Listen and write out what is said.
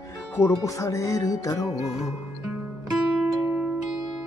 滅ぼされるだろう。